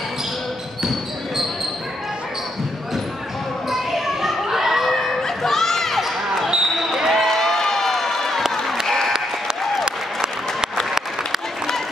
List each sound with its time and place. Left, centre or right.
0.8 s basketball bounce: centre
3.7 s a sound: centre
4.9 s crowd: centre
6.5 s basketball bounce: centre
8.8 s applause: centre
9.8 s applause: centre